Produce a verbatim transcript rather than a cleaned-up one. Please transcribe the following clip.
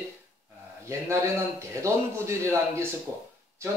옛날에는 대돈구들이라는 게 있었고.